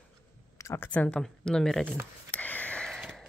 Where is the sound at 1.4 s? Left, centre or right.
Centre.